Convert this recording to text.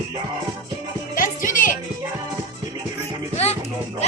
Dance, Judy! Ha?